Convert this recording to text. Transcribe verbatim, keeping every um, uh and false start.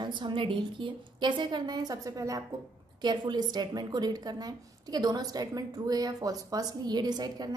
हमने डील किए। कैसे करना है, सबसे पहले आपको केयरफुल स्टेटमेंट को रीड करना है, ठीक है। दोनों स्टेटमेंट ट्रू है या फॉल्स, फर्स्टली ये डिसाइड करना है।